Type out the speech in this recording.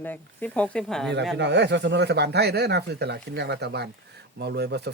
16 15 นี่แหละพี่น้องเอ้ยสนับสนุนรัฐบาลไทยเด้อนะครับซื้อสลากกินแบ่งรัฐบาลมารวยบ่